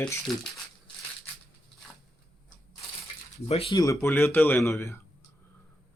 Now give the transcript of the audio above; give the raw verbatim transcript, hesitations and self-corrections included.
Штук. Бахіли поліетиленові.